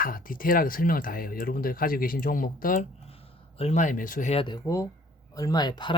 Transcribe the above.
디테일하게 설명을 다 해요. 여러분들이 가지고 계신 종목들 얼마에 매수해야 되고 얼마에 팔아야.